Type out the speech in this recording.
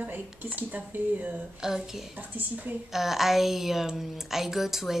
Et qu'est-ce qui t'a fait participer? I go to.